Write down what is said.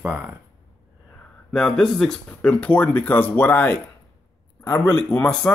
5. Now, this is important because what I really, when my son